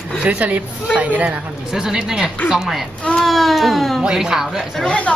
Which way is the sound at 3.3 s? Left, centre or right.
Centre.